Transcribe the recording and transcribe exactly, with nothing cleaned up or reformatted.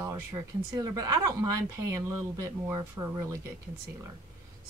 for a concealer, but I don't mind paying a little bit more for a really good concealer.